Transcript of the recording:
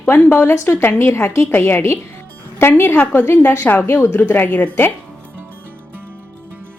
ಒಂದು ಬೌಲಷ್ಟು ತಣ್ಣೀರು ಹಾಕಿ ಕೈಯಾಡಿ. ತಣ್ಣೀರು ಹಾಕೋದ್ರಿಂದ ಶಾವಿಗೆ ಉದ್ರುದ್ರಾಗಿರುತ್ತೆ.